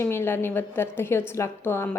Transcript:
लक्ष्मीला निवद तर ह्योच लागतो आंबा.